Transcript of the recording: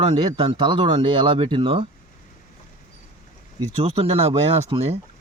చూడండి, తన తల చూడండి ఎలా పెట్టిందో. ఇది చూస్తుంటే నాకు భయం వేస్తుంది.